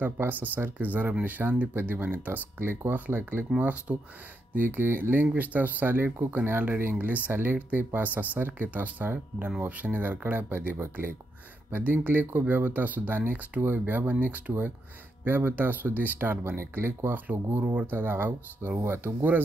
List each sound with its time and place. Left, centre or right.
0.0 s speech: right
3.5 s speech: right
4.6 s speech: right
15.2 s speech: right
18.8 s speech: right